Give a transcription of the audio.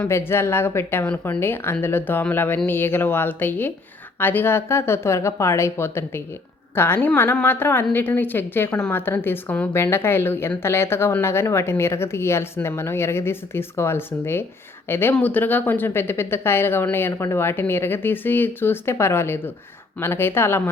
బెజ్జాల్లాగా పెట్టామనుకోండి, అందులో దోమలు అవన్నీ ఈగలు వాళ్తాయి. అది కాక త్వరగా పాడైపోతుంటాయి. కానీ మనం మాత్రం అన్నిటినీ చెక్ చేయకుండా మాత్రం తీసుకోము. బెండకాయలు ఎంత లేతగా ఉన్నా కానీ వాటిని ఇరగతీయాల్సిందే, మనం ఇరగదీసి తీసుకోవాల్సిందే. అదే ముదురుగా కొంచెం పెద్ద పెద్ద కాయలుగా ఉన్నాయి అనుకోండి, వాటిని ఇరగతీసి చూస్తే పర్వాలేదు. మనకైతే అలా.